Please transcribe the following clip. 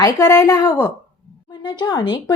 काय करायला हवं? म्हणण्याच्या अनेक.